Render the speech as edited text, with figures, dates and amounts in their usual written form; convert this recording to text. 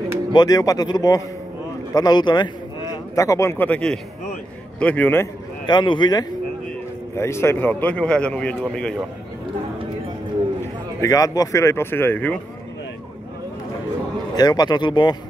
Bom dia, meu patrão, tudo bom? Tá na luta, né? Tá cobrando quanto aqui? 2 mil, né? É a novilha, né? É isso aí, pessoal. R$ 2.000 a novilha do amigo aí, ó. Obrigado, boa feira aí pra vocês aí, viu? E aí, meu patrão, tudo bom?